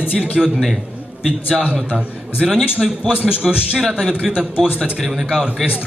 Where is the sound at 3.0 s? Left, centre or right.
Right.